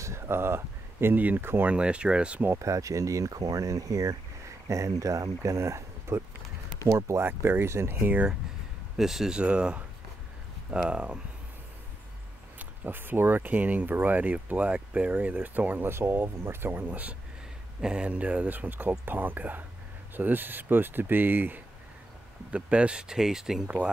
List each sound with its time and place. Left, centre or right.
0.0 s speech: right
1.7 s speech: centre
2.6 s speech: right
8.9 s speech: centre
12.5 s speech: right
22.5 s speech: centre